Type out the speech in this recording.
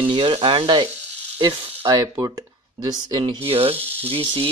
In here, and if I put this in here, we see.